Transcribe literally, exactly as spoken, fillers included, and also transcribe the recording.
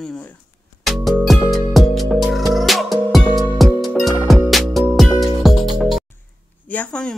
Mwen yo. Ya fanmi.